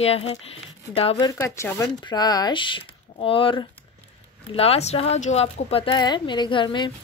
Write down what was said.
गया है डाबर का च्यवनप्राश। और लास्ट रहा जो आपको पता है मेरे घर में।